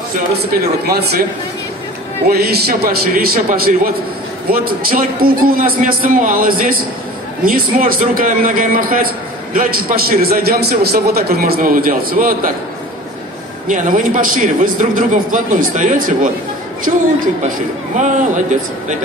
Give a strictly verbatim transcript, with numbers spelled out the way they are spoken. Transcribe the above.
Все, расцепили руки, молодцы. Ой, еще пошире, еще пошире. Вот, вот Человек-пауку у нас места мало здесь. Не сможешь с руками, ногами махать. Давай чуть пошире зайдемся, чтобы вот так вот можно было делать. Вот так. Не, ну вы не пошире, вы с друг другом вплотную встаете, вот. Чуть-чуть пошире. Молодец. Дай.